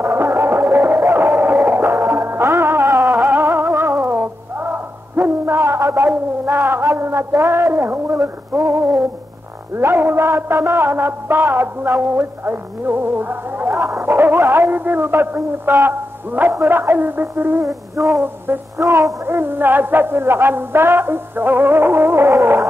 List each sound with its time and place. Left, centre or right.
0.0 s music: right
2.9 s music: right
6.9 s a sound: right
7.3 s music: right
13.7 s a sound: right
14.0 s music: right
18.0 s music: right
19.2 s music: right